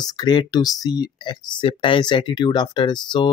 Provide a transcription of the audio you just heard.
It's great to see Sceptile's attitude after so